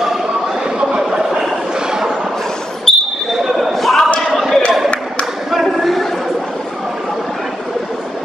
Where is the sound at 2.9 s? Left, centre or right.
Centre.